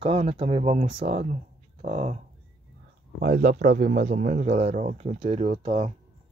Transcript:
Carro, né? Tá meio bagunçado, tá? Mas dá pra ver mais ou menos, galera, ó, que o interior tá.